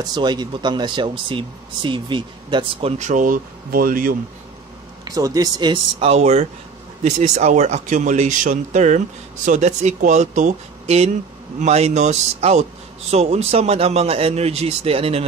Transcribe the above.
That's why gibutang na siya og CV. That's control volume. So this is our accumulation term. So that's equal to in minus out. So unsa man ang mga energies day ani na.